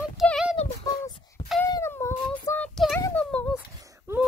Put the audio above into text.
Like animals, animals, like animals.